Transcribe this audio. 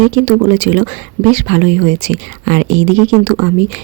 কিন্তু বলেছিল বেশ ভালোই হয়েছে। আর এইদিকে কিন্তু আমি